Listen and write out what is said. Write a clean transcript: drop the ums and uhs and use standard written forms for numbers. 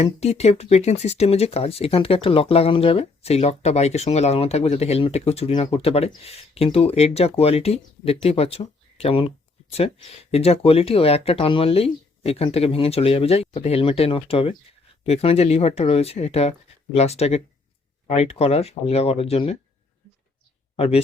Anti theft patent সিস্টেমে যে কাজ, এখান থেকে একটা লক লাগানো যাবে, সেই লকটা বাইকের সঙ্গে লাগানো থাকবে যাতে হেলমেটটা কেউ চুরি না করতে পারে। কিন্তু এর যা কোয়ালিটি দেখতেই পাচ্ছ কেমন হচ্ছে, এর যা কোয়ালিটি, ও একটা টান মারলেই এখান থেকে ভেঙে চলে যাবে, যাই তাতে হেলমেটটাই নষ্ট হবে। তো এখানে যে লিভারটা রয়েছে এটা গ্লাসটাকে টাইট করার, আলগা করার জন্যে। আর বেশ।